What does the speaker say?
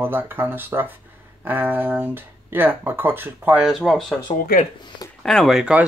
All that kind of stuff. And yeah, my cottage pie as well, so it's all good. Anyway, guys,